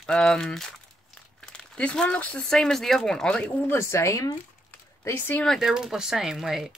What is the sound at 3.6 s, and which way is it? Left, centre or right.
Speech, left.